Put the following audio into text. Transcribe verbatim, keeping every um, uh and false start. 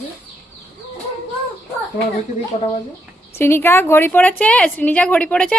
তোমার ঘড়িতে দেখি কটা বাজে। শ্রীনিকা ঘড়ি পড়েছে, শ্রীনিজা ঘড়ি পড়েছে।